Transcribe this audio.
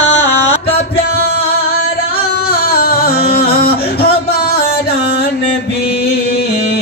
का प्यारा हमारा नबी।